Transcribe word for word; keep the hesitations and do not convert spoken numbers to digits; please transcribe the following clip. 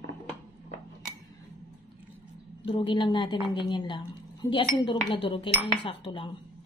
Durugin lang natin ng ganyan lang. Hindi as in durog na durog, kailangan sakto lang.